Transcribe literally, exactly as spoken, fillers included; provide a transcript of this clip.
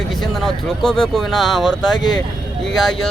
ಕಿಸಿಂದ ನಾವು ತಿಳ್ಕೊಬೇಕು ವಿನಃ ಹೊರತಾಗಿ ಈಗ.